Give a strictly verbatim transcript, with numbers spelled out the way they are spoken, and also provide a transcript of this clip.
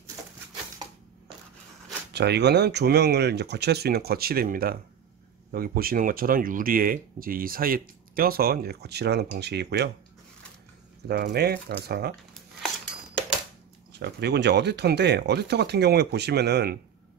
자, 이거는 조명을 이제 거치할 수 있는 거치대입니다. 여기 보시는 것처럼 유리에 이제 이 사이에 껴서 이제 거치를 하는 방식이고요. 그 다음에 나사. 자, 그리고 이제 어댑터인데, 어댑터 같은 경우에 보시면은